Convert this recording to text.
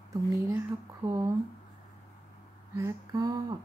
ตรงนี้นะครับโค้ง และก็